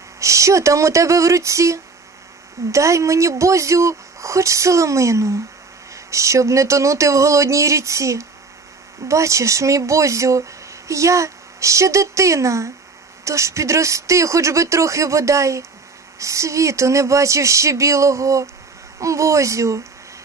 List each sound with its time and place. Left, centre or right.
0.2 s speech: right